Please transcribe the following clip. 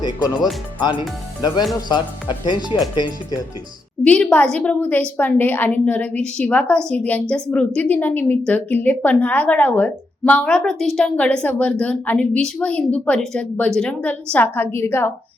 89 आणि 9960888833. वीर बाजीप्रभू देशपांडे आणि नरवीर शिवा काशीद यांच्या स्मृतिदिनानिमित्त किल्ले पन्हाळागडावर मावळा प्रतिष्ठान गडसंवर्धन आणि विश्व हिंदू परिषद बजरंग दल शाखा गिरगाव.